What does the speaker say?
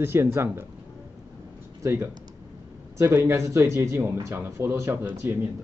是线上的，这个应该是最接近我们讲的 Photoshop 的界面的。